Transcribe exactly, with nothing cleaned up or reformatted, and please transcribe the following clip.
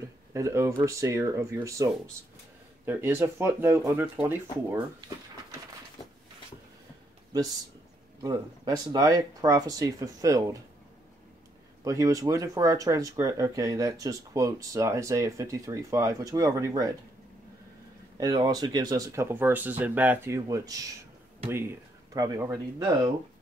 and overseer of your souls. There is a footnote under twenty-four. Mess- uh, Messianic prophecy fulfilled. But he was wounded for our transgression. Okay, that just quotes uh, Isaiah fifty-three five, which we already read. And it also gives us a couple verses in Matthew, which we probably already know.